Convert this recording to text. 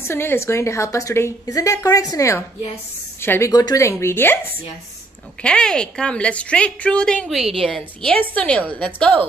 Sunil is going to help us today. Isn't that correct, Sunil? Yes. Shall we go through the ingredients? Yes. Okay, come, let's straight through the ingredients. Yes, Sunil, let's go.